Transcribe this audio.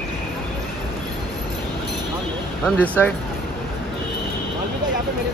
Ma'am this side.